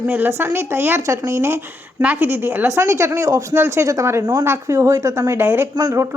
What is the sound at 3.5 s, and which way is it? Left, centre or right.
Speech, right.